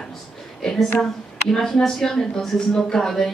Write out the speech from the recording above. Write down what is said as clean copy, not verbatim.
En esa imaginación entonces no cabe